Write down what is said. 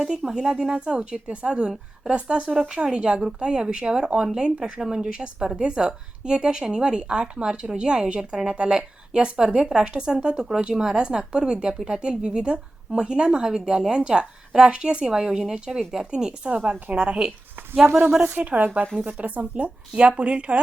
जागतिक महिला दिनाचं औचित्य साधून रस्ता सुरक्षा आणि जागरूकता या विषयावर ऑनलाईन प्रश्नमंजुषा स्पर्धेचं येत्या शनिवारी 8 मार्च रोजी आयोजन करण्यात आलंय. या स्पर्धेत राष्ट्रसंत तुकडोजी महाराज नागपूर विद्यापीठातील विविध महिला महाविद्यालयांच्या राष्ट्रीय सेवा योजनेच्या विद्यार्थिनी सहभाग घेणार आहे. याबरोबरच हे ठळक बातमीपत्र संपलं. यापुढील ठळक.